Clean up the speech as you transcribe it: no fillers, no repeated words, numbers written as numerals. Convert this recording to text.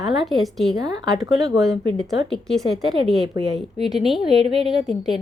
చాలా టేస్టీగా అటుకులు గోధుమ పిండితో టిక్కీస్ అయితే రెడీ అయిపోయాయి. వీటిని వేడివేడిగా తింటే.